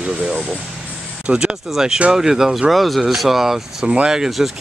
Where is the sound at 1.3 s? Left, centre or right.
Centre.